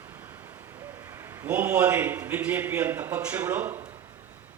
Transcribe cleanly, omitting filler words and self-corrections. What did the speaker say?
ಕೋಮುವಾದಿ ಬಿಜೆಪಿ ಅಂತ ಪಕ್ಷಗಳು.